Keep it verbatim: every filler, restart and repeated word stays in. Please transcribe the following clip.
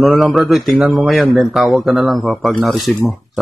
Ano na lang, Brad Roy, tingnan mo ngayon, then tawag ka na lang kapag na-receive mo.